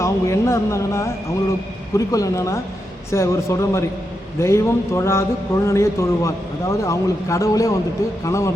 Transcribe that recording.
அவங்க என்ன இருந்தாங்கன்னா, அவங்களோட குறிக்கோள் என்னென்னா, ஒரு சொல்கிற மாதிரி தெய்வம் தொழாது கொழுநனையே தொழுவார். அதாவது அவங்களுக்கு கடவுளே வந்துட்டு கணவன்.